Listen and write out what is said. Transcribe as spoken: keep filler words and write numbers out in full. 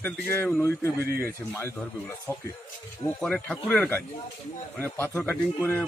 থেকে নদীতে বেরিয়ে গেছে মাছ ধরবে বলে শখে। ও করে ঠাকুরের কাজ, মানে পাথর কাটিং করে।